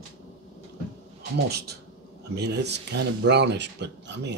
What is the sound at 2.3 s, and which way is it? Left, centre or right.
Speech, right.